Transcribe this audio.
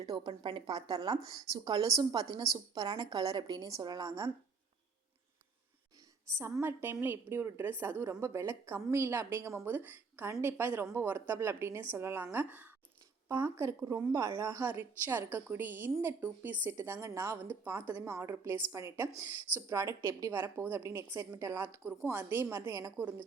Open பண்ணி பார்த்துடலாம். So கலர்ஸும் பார்த்திங்கன்னா சூப்பரான கலர் அப்படின்னு சொல்லலாங்க. சம்மர் டைமில் இப்படி ஒரு ட்ரெஸ், அதுவும் ரொம்ப விலை கம்மி இல்லை அப்படிங்கும்போது கண்டிப்பாக இது ரொம்ப ஒர்த்தபிள் அப்படின்னு சொல்லலாங்க. பார்க்கறக்கு ரொம்ப அழகாக ரிச்சாக இருக்கக்கூடிய இந்த 2 பீஸ் செட்டு தாங்க நான் வந்து பார்த்ததுமே ஆர்டர் ப்ளேஸ் பண்ணிட்டேன். ஸோ ப்ராடக்ட் எப்படி வரப்போகுது அப்படின்னு எக்ஸைட்மெண்ட் எல்லாத்துக்கும் இருக்கும். அதே மாதிரி தான் எனக்கும் இருந்துச்சு.